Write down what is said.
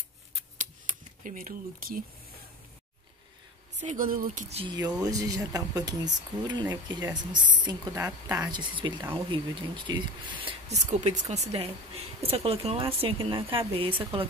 Primeiro look. Segundo look de hoje já tá um pouquinho escuro, né? Porque já são 5 da tarde. Esse espelho tá horrível, gente. Desculpa, desconsidere. Eu só coloquei um lacinho aqui na cabeça, coloquei.